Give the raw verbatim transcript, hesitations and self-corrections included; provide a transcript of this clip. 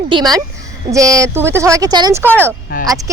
Demand যে তুমি তো সবাইকে চ্যালেঞ্জ করো, হ্যাঁ। আজকে।